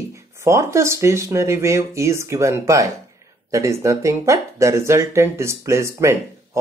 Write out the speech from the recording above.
For the stationary wave is given by, that is nothing but the resultant displacement.